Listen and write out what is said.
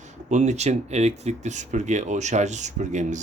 Bunun için elektrikli süpürge, o şarjlı süpürgemizi